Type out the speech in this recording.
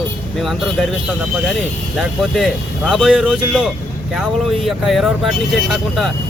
మేమందరం గర్విస్తాం తప్ప కానీ, లేకపోతే రాబోయే రోజుల్లో కేవలం ఈ యొక్క ఇరవపేట నుంచే కాకుండా